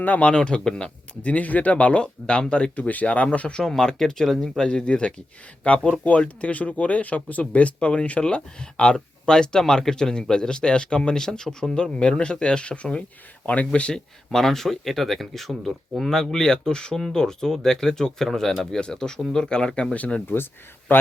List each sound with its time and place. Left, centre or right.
0.2 s speech: left
1.2 s speech: left
3.5 s speech: centre; by 8.2 s left
8.8 s speech: left
14.3 s speech: centre
19.9 s speech: left
20.2 s speech: left